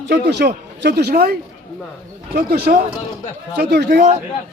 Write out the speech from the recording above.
1400, 1400 নাই, 1400, 1400 টাকা।